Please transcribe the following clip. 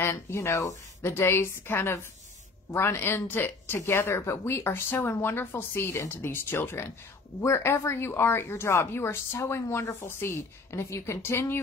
And, you know, the days kind of run into together, but we are sowing wonderful seed into these children. Wherever you are at your job, you are sowing wonderful seed. And if you continue